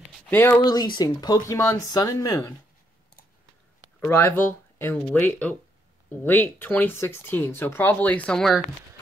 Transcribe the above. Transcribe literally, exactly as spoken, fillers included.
They are releasing Pokemon Sun and Moon. Arrival in late oh, late twenty sixteen. So probably somewhere.